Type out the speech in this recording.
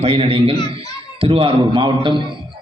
பயனடையுங்கள். திருவாரூர் மாவட்டம்.